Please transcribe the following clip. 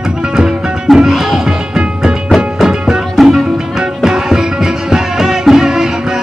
(no speech)